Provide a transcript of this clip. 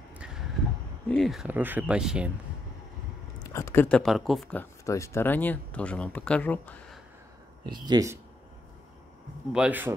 И хороший бассейн. Открытая парковка в той стороне, тоже вам покажу. Здесь большой.